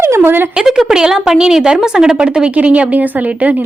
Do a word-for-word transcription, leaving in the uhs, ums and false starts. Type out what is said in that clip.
முதல்ல எதுக்கு இப்படி எல்லாம் பண்ணி நீ தர்ம சங்கடப்படுத்த வைக்கிறீங்க அப்படின்னு சொல்லிட்டு.